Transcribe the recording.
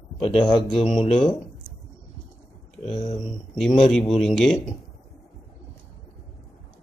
Pada harga mula RM5,000.